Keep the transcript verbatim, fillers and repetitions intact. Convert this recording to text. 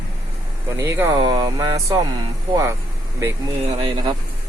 ตัวนี้ก็มาซ่อมพวกเบรกมืออะไรนะครับ